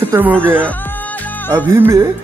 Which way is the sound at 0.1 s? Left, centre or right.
Centre.